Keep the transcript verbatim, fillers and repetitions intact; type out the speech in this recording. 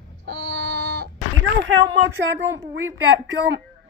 Uh, You know how much I don't believe that jump.